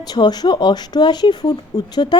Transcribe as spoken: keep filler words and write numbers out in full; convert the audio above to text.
ছশো অষ্টআশি ফুট উচ্চতায়।